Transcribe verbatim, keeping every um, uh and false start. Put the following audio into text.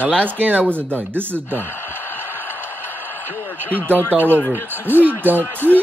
Now, last game, that wasn't dunk. This is a dunk. He dunked all over. He dunked. He.